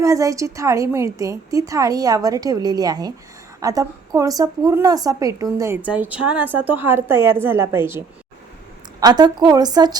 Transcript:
भाजायची थाळी मिळते, ती थाळी यावर ठेवलेली आहे. आता कोळसा पूर्ण असा पेटून द्यायचा आहे, छान असा तो हार तयार झाला पाहिजे. आता कोळसा.